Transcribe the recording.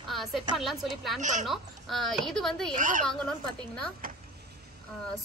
Set பண்ணலாம்னு சொல்லி plan பண்ணோம். இது வந்து எங்க வாங்கணும்னு பார்த்தீங்கன்னா